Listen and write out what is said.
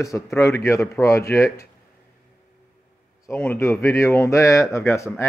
It's a throw together project. So I want to do a video on that. I've got some